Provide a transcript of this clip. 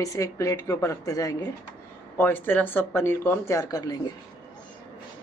इसे एक प्लेट के ऊपर रखते जाएंगे और इस तरह सब पनीर को हम तैयार कर लेंगे।